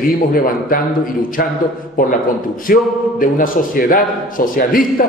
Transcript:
Seguimos levantando y luchando por la construcción de una sociedad socialista.